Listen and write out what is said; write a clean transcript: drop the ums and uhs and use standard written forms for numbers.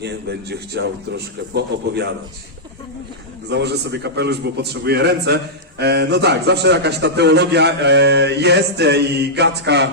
Będzie chciał troszkę poopowiadać. Założę sobie kapelusz, bo potrzebuję ręce. No tak, zawsze jakaś ta teologia jest i gadka.